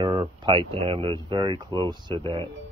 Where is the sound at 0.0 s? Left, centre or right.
Centre.